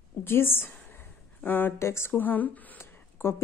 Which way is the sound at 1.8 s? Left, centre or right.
Left.